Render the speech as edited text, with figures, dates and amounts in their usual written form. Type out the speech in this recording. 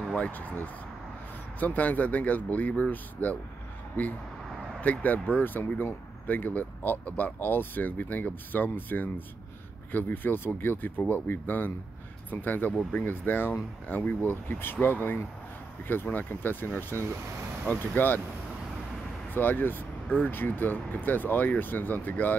Unrighteousness. Sometimes I think as believers that we take that verse and we don't think of it about all sins. We think of some sins because we feel so guilty for what we've done. Sometimes that will bring us down and we will keep struggling because we're not confessing our sins unto God. So I just urge you to confess all your sins unto God.